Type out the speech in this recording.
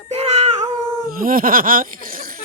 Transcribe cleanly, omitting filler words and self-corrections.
Pera.